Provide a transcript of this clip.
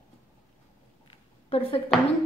Perfectamente.